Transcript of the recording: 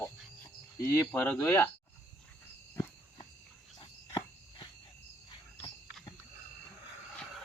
એ ફરજ હોય.